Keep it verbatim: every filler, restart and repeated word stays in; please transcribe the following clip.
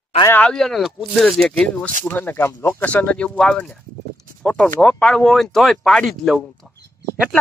અહીંયા આવીએ ને એટલે કુદરતી એક એવી વસ્તુ છે ને કે આમ લોકેશન જ એવું આવે ને, ફોટો ન પાડવો હોય ને તોય પાડી જ લઉં હું તો. એટલા.